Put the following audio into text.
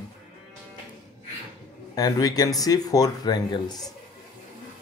And we can see four triangles.